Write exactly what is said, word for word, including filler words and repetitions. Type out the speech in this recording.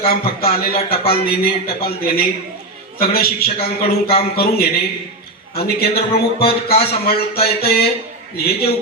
काम फक्त आलेला टपाल नेणे, टपाल देणे, सगळ्या शिक्षकांकडून काम करून घेणे आणि केंद्रप्रमुख पद का सांभाळता येतंय हे जे.